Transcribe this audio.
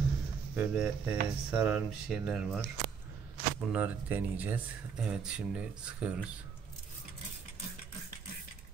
Böyle sararmış yerler var. Bunları deneyeceğiz. Evet, şimdi sıkıyoruz.